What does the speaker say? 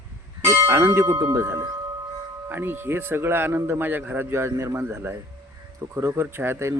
एक आनंदी कुटुंब झालं. आणि हे सगळं आनंद माझ्या घरात जो आज निर्माण झाला आहे, तो खरोखर छायाताई.